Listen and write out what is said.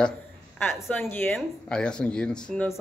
Ah, son jeans. Ah, ya son jeans. No.